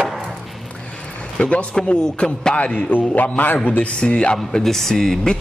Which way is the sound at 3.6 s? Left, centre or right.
Left.